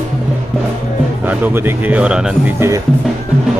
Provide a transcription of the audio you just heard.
घाटों को देखिए और आनंद लीजिए।